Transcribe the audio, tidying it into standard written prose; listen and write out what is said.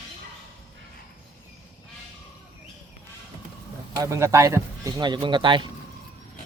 ไปเบิ่งกระต่ายเถอะเด็กน้อยอยากเบิ่งกระต่าย